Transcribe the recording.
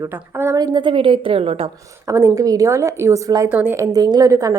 കേട്ടോ. അപ്പോൾ നമ്മുടെ ഇന്നത്തെ വീഡിയോ ഇത്രയേ ഉള്ളൂ കേട്ടോ. അപ്പോൾ നിങ്ങൾക്ക് വീഡിയോയിൽ യൂസ്ഫുള്ളായി തോന്നിയ എന്തെങ്കിലും ഒരു കണ്ടന്റ്.